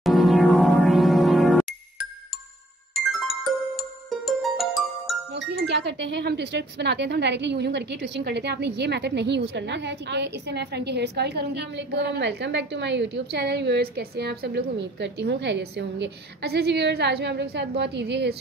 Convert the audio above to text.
Mostly हम क्या करते हैं, हम ट्विस्टर्स बनाते हैं तो हम डायरेक्टली यूँ यूँ करके ट्विस्टिंग कर लेते हैं। आपने ये मेथड नहीं यूज़ करना है, ठीक है। इससे मैं फ्रंट के हेयर्स कर्ल करूँगी। अस्सलाम, welcome back to my YouTube channel viewers. कैसे हैं आप सब लोग? उम्मीद करती हूँ खैरियत से होंगे। अच्छा जी व्यूअर्स, आज मैं आप लोगों के साथ बहुत ईजी हेयर।